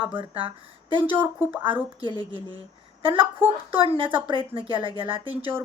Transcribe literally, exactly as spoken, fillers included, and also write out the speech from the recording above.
घाबरता. त्यांच्यावर खूप आरोप केले गेले, त्यांना खूप तोडण्याचा प्रयत्न केला गेला, त्यांच्यावर.